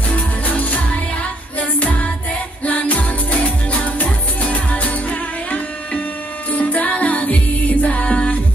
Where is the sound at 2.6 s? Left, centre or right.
Left.